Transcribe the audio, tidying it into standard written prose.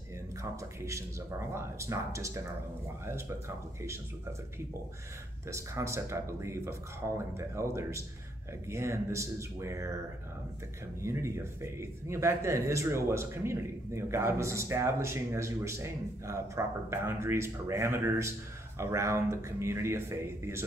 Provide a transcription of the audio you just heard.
in complications of our lives, not just in our own lives, but complications with other people. This concept, I believe, of calling the elders, again, this is where the community of faith, back then Israel was a community. God was establishing, as you were saying, proper boundaries, parameters around the community of faith. These